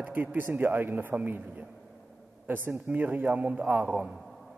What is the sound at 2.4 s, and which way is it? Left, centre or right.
A man's voice, right.